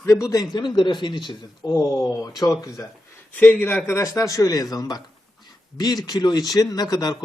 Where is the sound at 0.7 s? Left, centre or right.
Left.